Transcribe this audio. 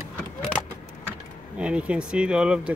And you can see all of the